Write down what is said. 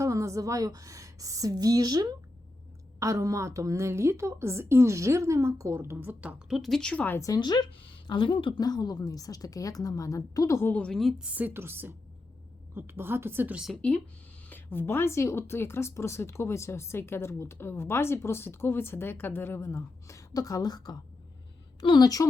Називаю свіжим ароматом на літо з інжирним акордом. От так. Тут відчувається інжир, але він тут не головний, все ж таки, як на мене. Тут головні цитруси. От багато цитрусів. І в базі, от якраз прослідковується ось цей кедарвуд. В базі прослідковується деяка деревина. Така легка. Ну, на чому